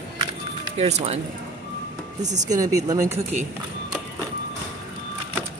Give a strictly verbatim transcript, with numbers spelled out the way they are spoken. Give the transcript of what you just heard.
Here's one. This is gonna be lemon cookie.